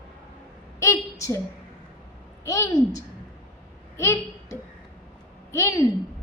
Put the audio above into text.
இச், inch, it, in.